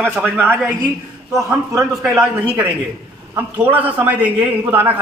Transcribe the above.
हमें समझ में आ जाएगी तो हम तुरंत उसका इलाज नहीं करेंगे, हम थोड़ा सा समय देंगे इनको दाना।